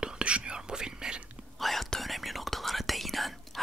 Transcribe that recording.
Düşünüyorum bu filmlerin. Hayatta önemli noktalara değinen.